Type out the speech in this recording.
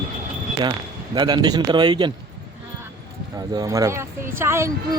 ક્યાં દાદાને દર્શન કરવા આવી ગયા ને? હા, જો અમારા સાળંગપુર.